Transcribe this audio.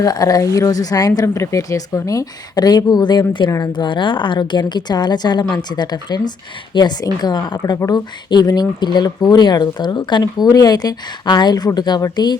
ఈరోజు సాయంత్రం ప్రిపేర్ చేసుకొని రేపు ఉదయం తినడం ద్వారా ఆరోగ్యానికి చాలా చాలా మంచిదట ఫ్రెండ్స్. ఎస్, ఇంకా అప్పుడప్పుడు ఈవినింగ్ పిల్లలు పూరి అడుగుతారు, కానీ పూరి అయితే ఆయిల్ ఫుడ్ కాబట్టి.